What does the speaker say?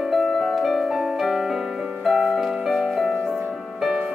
(no speech)